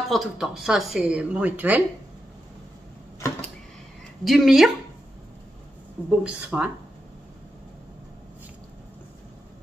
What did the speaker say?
Prends tout le temps. Ça, c'est mon rituel. Du myrrhe, baume soin.